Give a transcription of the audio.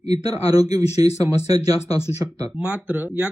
इतर आरोग्यविषयी समस्या जास्त असू शकतात. मात्र या.